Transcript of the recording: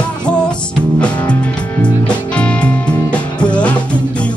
My horse. Well, I can be.